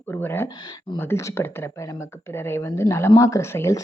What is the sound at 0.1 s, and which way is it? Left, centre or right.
Speech, centre.